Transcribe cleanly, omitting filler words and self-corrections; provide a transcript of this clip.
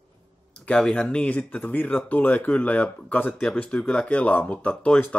Kävihän niin sitten, että virrat tulee kyllä ja kasettia pystyy kyllä kelaamaan, mutta toista.